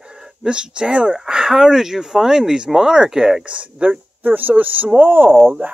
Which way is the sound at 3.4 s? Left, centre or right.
Right.